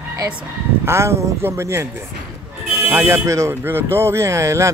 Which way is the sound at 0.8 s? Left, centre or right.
Right.